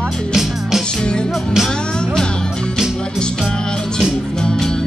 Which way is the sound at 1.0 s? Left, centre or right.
Left.